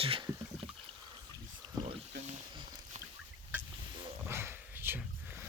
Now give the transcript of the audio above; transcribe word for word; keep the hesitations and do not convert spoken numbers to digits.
Че?